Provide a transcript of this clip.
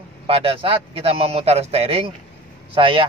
Pada saat kita memutar steering, saya